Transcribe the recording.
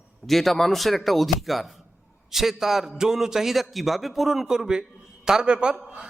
যে এটা মানুষের একটা অধিকার, সে তার যৌন চাহিদা কিভাবে পূরণ করবে তার ব্যাপার।